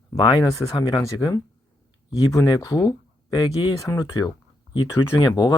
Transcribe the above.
마이너스 3이랑 지금 2분의 9 빼기 3루트 6, 이 둘 중에 뭐가